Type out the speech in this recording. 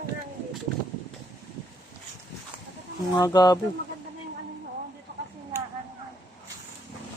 Mga gabi. Maganda na yung ano nyo, oh. Dito kasi na ano.